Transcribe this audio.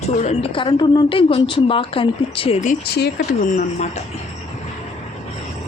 చూడండి, కరెంటు ఉంటే ఇంకొంచెం బాగా కనిపించేది, చీకటిగా ఉందన్నమాట.